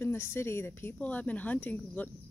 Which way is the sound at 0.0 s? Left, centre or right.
Left.